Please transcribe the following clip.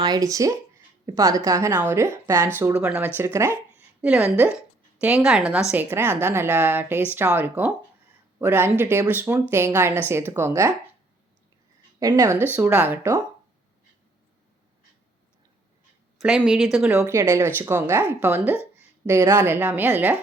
ஆயிடுச்சு. இப்போ அதுக்காக நான் ஒரு பேன் சூடு பண்ண வச்சுருக்கிறேன். இதில் வந்து தேங்காய் எண்ணெய் தான் சேர்க்குறேன். அதுதான் நல்லா டேஸ்ட்டாக இருக்கும். ஒரு 5 டேபிள் ஸ்பூன் தேங்காய் எண்ணெய் சேர்த்துக்கோங்க. எண்ணெய் வந்து சூடாகட்டும். ஃப்ளேம் மீடியத்துக்கு லோக்கி இடையில வச்சுக்கோங்க. இப்போ வந்து இந்த இறால் எல்லாமே அதில்